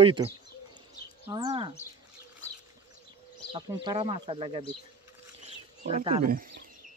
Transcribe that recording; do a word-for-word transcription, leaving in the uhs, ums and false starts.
Uite. Ah, a cumpărat masa de la Găbiță. Foarte bine.